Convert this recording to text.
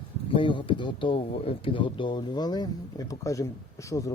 Ми його підгодовлювали. Ми покажемо, що зробили.